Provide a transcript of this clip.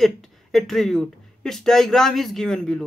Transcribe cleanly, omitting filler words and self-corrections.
attribute. Its diagram is given below.